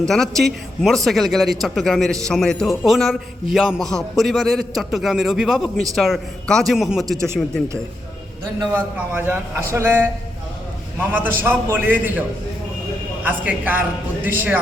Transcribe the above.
জানাচ্ছি motorcycle gallery চট্টগ্রামের সম্মানিত ওনার, ইয়ামাহা পরিবারের চট্টগ্রামের অভিভাবক মিস্টার কাজী মোহাম্মদ জসিমউদ্দিনকে। ধন্যবাদ মামাজান। আসলে মামা তো সব বলিয়ে দিল আজকে কার উদ্দেশ্যে।